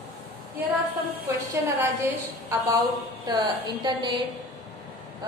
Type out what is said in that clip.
Here are some question arises about the internet.